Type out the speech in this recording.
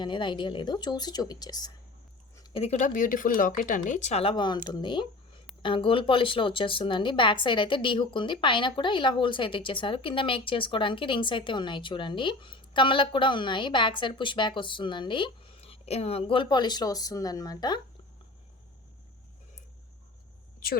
అనేది ఐడియా లేదు, చూసి చూపించేస్తాను. ఇది కూడా బ్యూటిఫుల్ లాకెట్ అండి, చాలా బాగుంటుంది. గోల్డ్ పాలిష్లో వచ్చేస్తుందండి. బ్యాక్ సైడ్ అయితే డీ హుక్ ఉంది, పైన కూడా ఇలా హోల్స్ అయితే ఇచ్చేసారు. కింద మేక్ చేసుకోవడానికి రింగ్స్ అయితే ఉన్నాయి చూడండి. కమ్మలకు కూడా ఉన్నాయి. Back side push back వస్తుందండి. గోల్డ్ పాలిష్లో వస్తుందన్నమాట.